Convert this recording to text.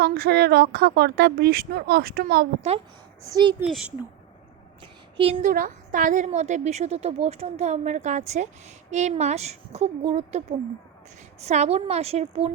সংসারের রক্ষাকর্তা বিষ্ণুর অষ্টম অবতার শ্রীকৃষ্ণ। হিন্দুরা তাদের মতে বিশুদ্ধ বৈষ্ণব ধর্মের কাছে এই মাস খুব গুরুত্বপূর্ণ। শ্রাবণ মাসের।